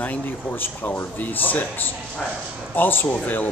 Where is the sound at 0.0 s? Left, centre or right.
Left.